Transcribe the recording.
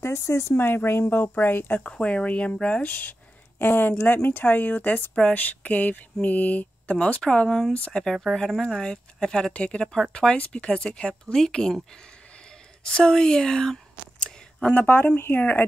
This is my Rainbow Brite aquarium brush, and let me tell you, this brush gave me the most problems I've ever had in my life. I've had to take it apart twice because it kept leaking. So yeah, on the bottom here I